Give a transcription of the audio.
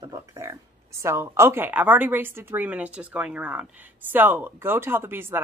The book there. So, okay, I've already wasted 3 minutes just going around. So go tell the bees that